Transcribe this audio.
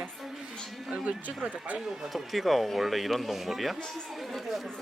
얼굴 찌그러졌지? 토끼가 원래 이런 동물이야?